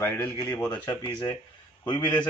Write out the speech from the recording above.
Bridal के लिए बहुत अच्छा पीस है, कोई भी ले सकता।